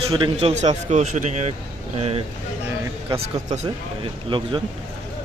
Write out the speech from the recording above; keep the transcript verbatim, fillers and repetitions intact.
Shooting চলছে, আজকেও shooting এর কাজ করতেছে লোকজন।